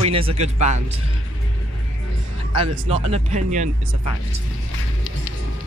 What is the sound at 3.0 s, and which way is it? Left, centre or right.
Speech, right.